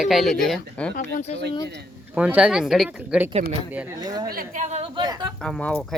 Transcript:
ખાઈ લીધી હે? હા? ફોન ચાર્જિંગ ઘડીક ઘડીક કેમ મેક દે? આ માવો ખાઈ.